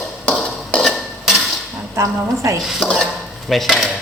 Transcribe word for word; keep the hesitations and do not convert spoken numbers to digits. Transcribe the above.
ตอนตำเราก็ใส่เกลือ ไม่ใช่นะ